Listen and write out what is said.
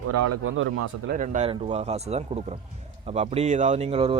ஒரு ஆளுக்கு வந்து ஒரு மாதத்தில் 2000 ரூபா காசு தான் கொடுக்குறோம். அப்போ அப்படி ஏதாவது நீங்கள் ஒரு